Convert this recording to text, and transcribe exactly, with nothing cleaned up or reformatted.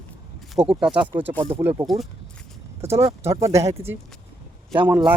পুকুরটা চাষ করেছে, পদ্ম ফুলের পুকুর। তো চলো ঝটপট দেখাইতেছি কেমন লাগে।